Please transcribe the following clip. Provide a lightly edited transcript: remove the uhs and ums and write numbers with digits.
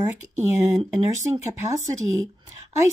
Work in a nursing capacity, I